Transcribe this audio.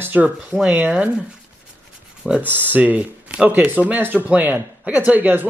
Master Plan. Let's see. Okay, so Master Plan. I gotta tell you guys,